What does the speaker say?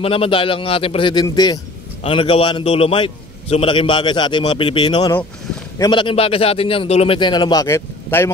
Mo naman dahil ang ating presidente ang nagawa ng Dolomite. So malaking bagay sa ating mga Pilipino, ano? Yung malaking bagay sa atin yan, Dolomite na yan, alam bakit? Tayo.